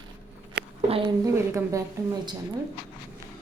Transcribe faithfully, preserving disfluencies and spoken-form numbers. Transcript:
Hi అండి, welcome back to my channel.